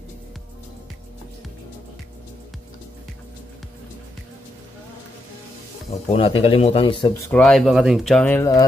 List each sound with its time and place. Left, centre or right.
6.0 s speech: left
7.2 s speech: centre